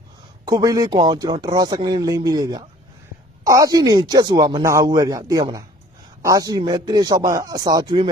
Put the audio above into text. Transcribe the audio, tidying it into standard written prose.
ခုပိတ်လေးကွာအောင်ကျွန်တော်တရာစကလင်းလိမ့်ပေးတယ်ဗျ။အားရှိနေကြက်ဆိုတာမနာဘူးပဲဗျသိရမလား။အားရှိမယ်တင်းလျှောက်ပန်းအစာကျွေးမယ်။